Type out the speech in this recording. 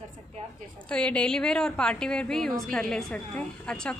कर सकते हैं आप जैसा। तो ये डेली वेयर और पार्टी वेयर भी यूज़ कर ले सकते हैं। अच्छा।